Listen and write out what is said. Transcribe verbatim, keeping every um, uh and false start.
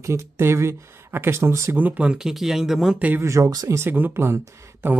Quem que teve a questão do segundo plano, quem que ainda manteve os jogos em segundo plano. Então